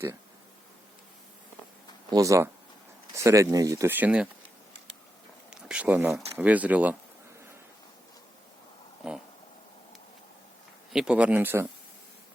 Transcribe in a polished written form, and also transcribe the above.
Лоза середньої товщини пішла на визріла. О. І повернемося.